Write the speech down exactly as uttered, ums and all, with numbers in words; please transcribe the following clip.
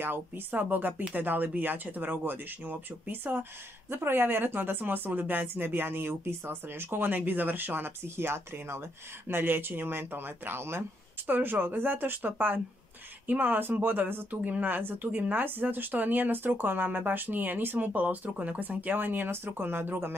Ja upisala, Boga pitaj da li bi ja četverogodišnju uopće upisala. Zapravo ja vjerojatno da sam ostala u Ljubljanici ne bi ja ni upisala srednju školu, nek bi završila na psihijatriji, na, na liječenju mentalne traume. Što žog? Zato što pa imala sam bodove za tu, gimna, za tu gimnaziju, zato što nijedna strukovna me baš nije, nisam upala u strukovne koje sam htjela i nijedna strukovna druga me.